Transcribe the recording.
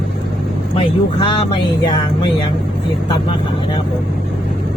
ไม้ยูคาไม้ยางไม้หยังที่ตัดมาขายนะครับผม